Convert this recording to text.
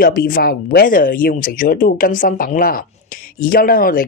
有變化，weather 應用程序都會更新等啦。而家咧，我哋。